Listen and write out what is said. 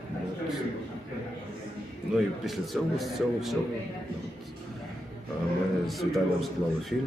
От. Ну і після цього, з цього всього, от, ми з Віталієм склали фільм.